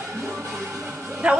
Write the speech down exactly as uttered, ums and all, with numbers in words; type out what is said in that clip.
That